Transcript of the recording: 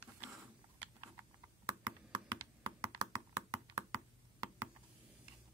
(no speech)